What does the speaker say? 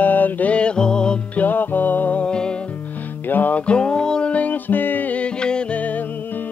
Är det hopp jag har. Jag går längs vägen.